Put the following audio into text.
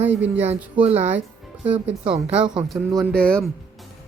ให้วิญญาณชั่วร้ายเพิ่มเป็น2เท่าของจำนวนเดิม